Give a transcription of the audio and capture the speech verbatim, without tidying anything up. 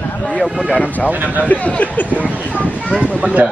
Iya, umur dah enam tahun. Tidak.